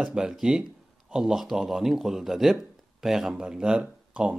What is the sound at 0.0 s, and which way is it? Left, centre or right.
A man's voice, centre.